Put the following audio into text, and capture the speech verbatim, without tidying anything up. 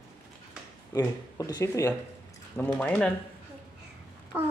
Wih, kok di situ ya? Nemu mainan.